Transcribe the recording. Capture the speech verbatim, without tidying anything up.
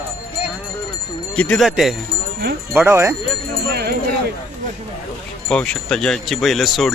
किती जाते आहे? बडाव आहे. पाहू शकता, ज्याची बैल सोड.